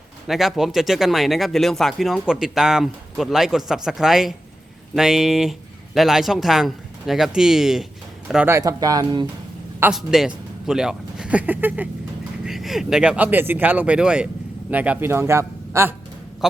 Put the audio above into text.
นะครับผมจะเจอกันใหม่นะครับอย่าลืมฝากพี่น้องกดติดตาม กดไลค์กด Subscribe ใน หลาย ๆ ช่องทางนะครับที่เราได้ทำการ อัปเดตพูดแล้ว นะครับอัปเดตสินค้าลงไปด้วยนะครับพี่น้องครับอ่ะขอบ